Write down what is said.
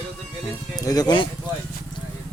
এই দেখুন।